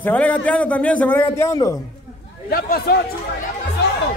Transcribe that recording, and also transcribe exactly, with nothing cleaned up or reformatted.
Se va gateando también, se va gateando. Ya pasó, chuga, ya pasó.